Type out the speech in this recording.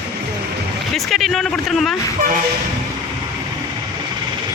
Biscuit இன்னொன்று கொடுத்துருங்கம்மா.